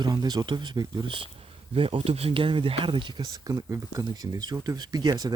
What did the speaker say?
Durağındayız, otobüs bekliyoruz. Ve otobüsün gelmediği her dakika sıkkınlık ve bıkkınlık içindeyiz. Şu otobüs bir gelse de.